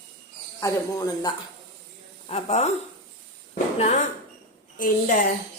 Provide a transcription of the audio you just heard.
அது மூணும் தான். அப்போ நான் இந்த